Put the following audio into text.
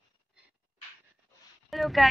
Hello guys.